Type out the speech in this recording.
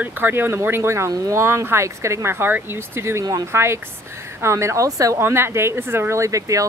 Cardio in the morning, going on long hikes, getting my heart used to doing long hikes. And also on that date, this is a really big deal.